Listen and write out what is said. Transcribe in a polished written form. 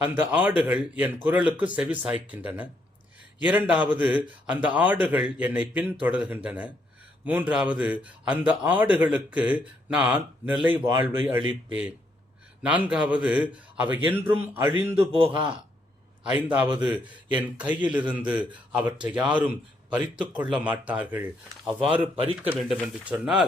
அந்த ஆடுகள் என் குரலுக்கு செவி சாய்க்கின்றன. இரண்டாவது, அந்த ஆடுகள் என்னை பின்தொடர்கின்றன. மூன்றாவது, அந்த ஆடுகளுக்கு நான் நிலை வாழ்வை அளிப்பேன். நான்காவது, அவை என்றும் அழிந்து போகா. ஐந்தாவது, என் கையிலிருந்து அவற்றை யாரும் பறித்து கொள்ள மாட்டார்கள். அவ்வாறு பறிக்க வேண்டும் என்று சொன்னால்